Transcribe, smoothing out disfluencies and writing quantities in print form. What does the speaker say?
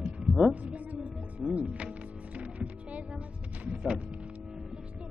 Huh? Page number 16. Sir.